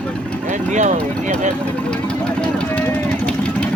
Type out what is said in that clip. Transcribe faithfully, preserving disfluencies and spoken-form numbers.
নিয়ে নিয়ে।